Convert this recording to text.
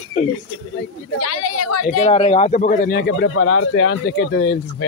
Ya le llegó el Es que la regaste porque tenías que prepararte antes que te.